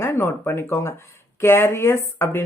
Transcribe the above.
Note பண்ணிக்கோங்க. கேரியஸ் அப்படின்னு.